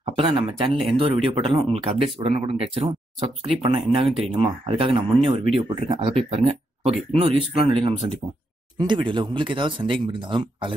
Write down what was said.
அப்பதான் நம்ம சேனலில் எந்த ஒரு வீடியோ போட்டாலும் உங்களுக்கு அப்டேட்ஸ் உடனுக்குடன் கிடைச்சிரும். சப்ஸ்கிரைப் பண்ணால் என்ன ஆகும் தெரியுமா? அதுக்காக நான் முன்னே ஒரு வீடியோ போட்டிருக்கேன், அதை போய் பாருங்க. ஓகே, இன்னொரு யூஸ்ஃபுல்லான வீடியோ நம்ம சந்திப்போம். இந்த வீடியோவில் உங்களுக்கு ஏதாவது சந்தேகம் இருந்தாலும் அல்லது